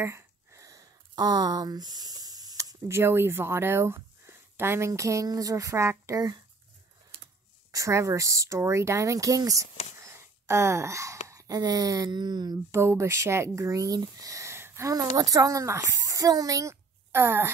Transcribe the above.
Joey Votto, Diamond Kings refractor. Trevor Story, Diamond Kings. And then Bo Bichette Green. I don't know what's wrong with my filming.